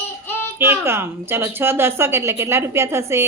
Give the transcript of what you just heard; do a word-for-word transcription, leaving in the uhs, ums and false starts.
એકમ. ચલો, છ દશક એટલે કેટલા રૂપિયા થશે?